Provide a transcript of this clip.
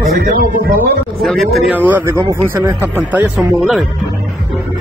Si alguien tenía dudas de cómo funcionan estas pantallas, son modulares.